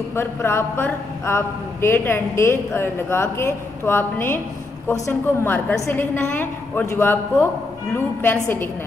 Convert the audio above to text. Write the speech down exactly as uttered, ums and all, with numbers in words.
ऊपर प्रॉपर आप date and day लगा के तो आपने क्वेश्चन को मार्कर से लिखना है और जवाब को ब्लू पेन से लिखना है।